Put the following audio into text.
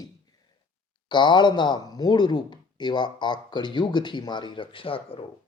કાળના મૂળ રૂપ એવા આ કળિયુગથી મારી રક્ષા કરો.